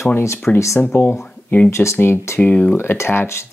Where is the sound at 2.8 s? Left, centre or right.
Left.